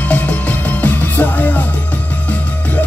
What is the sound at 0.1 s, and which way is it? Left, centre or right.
Music, left.